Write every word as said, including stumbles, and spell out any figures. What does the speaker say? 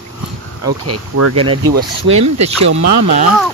Okay, we're gonna do a swim to show Mama.